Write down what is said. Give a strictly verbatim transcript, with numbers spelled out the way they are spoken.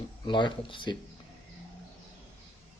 ร้อยหกสิบ